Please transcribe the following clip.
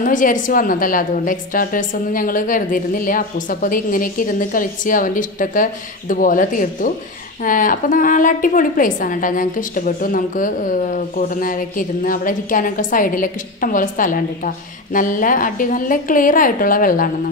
വിചാരിച്ച് വന്നതല്ല, അതുകൊണ്ട് എക്സ്ട്രാ ഡ്രസ്സൊന്നും ഞങ്ങൾ കരുതിയിരുന്നില്ല. അപ്പൂസപ്പോൾ അത് ഇങ്ങനെയൊക്കെ ഇരുന്ന് കളിച്ച് അവന്റെ ഇഷ്ടമൊക്കെ ഇതുപോലെ തീർത്തു. അപ്പോൾ നല്ല അടിപൊളി പ്ലേസാണ് കേട്ടോ, ഞങ്ങൾക്ക് ഇഷ്ടപ്പെട്ടു. നമുക്ക് കൂടുതൽ നേരമൊക്കെ ഇരുന്ന് അവിടെ ഇരിക്കാനൊക്കെ സൈഡിലൊക്കെ ഇഷ്ടം പോലെ സ്ഥലമുണ്ട് കേട്ടോ. നല്ല ക്ലിയർ ആയിട്ടുള്ള വെള്ളമാണ്.